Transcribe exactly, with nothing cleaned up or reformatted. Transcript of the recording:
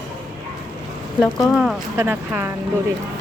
แล้วก็ธนาคารดูดิ